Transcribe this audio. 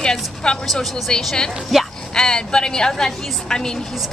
He has proper socialization. Yeah. But I mean, other than that, he's.